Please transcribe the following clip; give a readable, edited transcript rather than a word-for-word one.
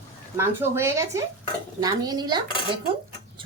মাংস হয়ে গেছে, নামিয়ে নিলাম। দেখুন।